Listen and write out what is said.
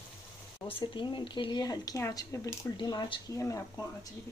2 से 3 मिनट के लिए हल्की आंच पे, बिल्कुल डिम आंच की है। मैं आपको आंच भी।